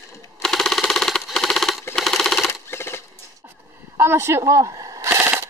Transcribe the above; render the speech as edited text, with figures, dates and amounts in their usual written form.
I'm gonna shoot. Hold on.